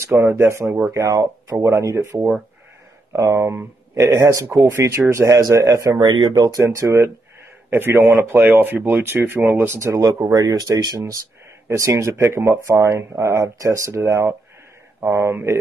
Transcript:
Going to definitely work out for what I need it for. It has some cool features. It has a FM radio built into it. If you don't want to play off your Bluetooth, if you want to listen to the local radio stations, it seems to pick them up fine. I've tested it out.